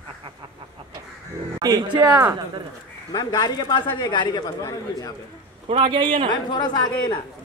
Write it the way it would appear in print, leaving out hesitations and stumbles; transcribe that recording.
पीछे। मैम गाड़ी के पास आ जाइए, गाड़ी के पास, गाड़ी के पास यहाँ पे। थोड़ा आगे आइए ना। मैम थोड़ा सा आगे आइए ना।